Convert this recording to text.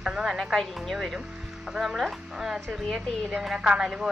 പെട്ടെന്ന് തന്നെ കരിഞ്ഞു വരും. അപ്പോൾ നമ്മൾ ചെറിയ തീയിൽ ഇങ്ങനെ കണൽ പോലെ.